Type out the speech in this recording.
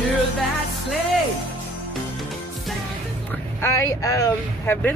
I have been